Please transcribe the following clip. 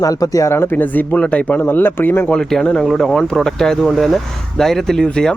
46 ആണ്. പിന്നെ സിബുള്ള ടൈപ്പാണ്. നല്ല പ്രീമിയം ക്വാളിറ്റിയാണ്. ഞങ്ങളുടെ ഓൺ പ്രോഡക്റ്റ് ആയതുകൊണ്ട് തന്നെ ധൈര്യത്തിൽ യൂസ് ചെയ്യാം.